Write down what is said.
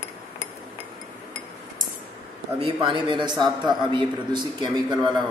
अब ये पानी पहले साफ था, अब ये प्रदूषित केमिकल वाला।